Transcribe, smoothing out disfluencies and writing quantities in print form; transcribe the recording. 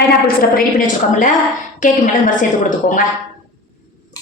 Pineapple syrup ready பண்ணி வச்சுருக்கோம்ல, கேக்கு மேலே இந்த மாதிரி சேர்த்து கொடுத்துக்கோங்க.